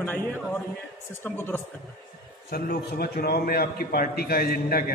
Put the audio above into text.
बनाई है और ये सिस्टम को दुरुस्त करना है। सर, लोकसभा चुनाव में आपकी पार्टी का एजेंडा क्या?